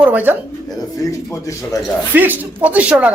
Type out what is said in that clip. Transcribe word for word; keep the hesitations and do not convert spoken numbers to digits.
ভাইজান? এটা ফিক্সড পঁচিশশো টাকা। ফিক্সড পঁচিশশো টাকা।